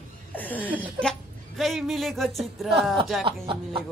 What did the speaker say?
ठ्याक्कै मिलेको चित्र, ठ्याक्कै मिलेको।